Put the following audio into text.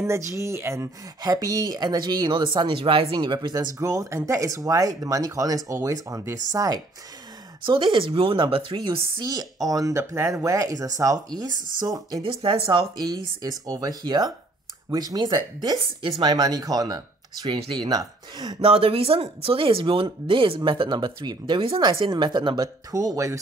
Energy and happy energy, you know, the sun is rising, it represents growth, and that is why the money corner is always on this side. So this is rule number 3. You see on the plan where is the southeast. So in this plan, southeast is over here, which means that this is my money corner, strangely enough. Now the reason, so this is method number 3. The reason I say method number 2, where you